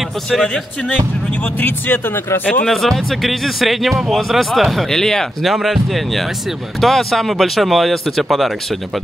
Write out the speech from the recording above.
Человек тинейджер, у него 3 цвета на кроссовках. Это называется кризис среднего возраста. Илья, с днем рождения. Спасибо. Кто самый большой молодец, кто тебе подарок сегодня подарил?